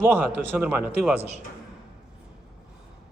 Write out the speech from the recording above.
Підлога, то все нормально, ти влазиш.